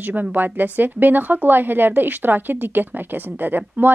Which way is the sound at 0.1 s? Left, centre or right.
Right.